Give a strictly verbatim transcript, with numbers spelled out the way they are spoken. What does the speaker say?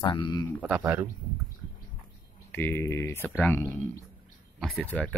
Kota Baru di seberang Masjid Syuhada.